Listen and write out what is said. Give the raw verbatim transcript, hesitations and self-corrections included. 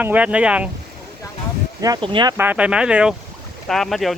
แว่นนะยัง เนี่ยตรงเนี้ยไปไปไหมเร็ว ตามมาเดี๋ยว